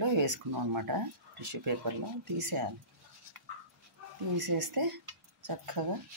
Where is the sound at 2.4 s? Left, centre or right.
Right.